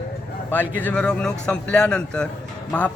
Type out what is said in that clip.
पालखीची मिरवणूक संपल्यानंतर.